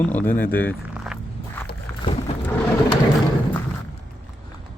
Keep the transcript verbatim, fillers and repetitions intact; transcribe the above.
один і дев'ять.